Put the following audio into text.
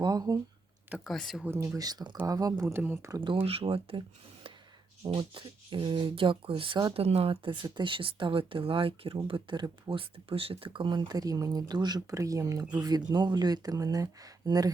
Увагу. Така сьогодні вийшла кава. Будемо продовжувати. От, дякую за донати, за те, що ставите лайки, робите репости, пишете коментарі. Мені дуже приємно. Ви відновлюєте мене енергетично.